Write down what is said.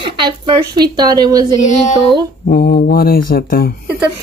At first we thought it was an eagle. Well, what is it then? It's a